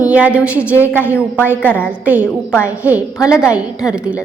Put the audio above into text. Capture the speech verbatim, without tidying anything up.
या दिवशी जे काही उपाय कराल ते उपाय हे फलदायी ठरतील.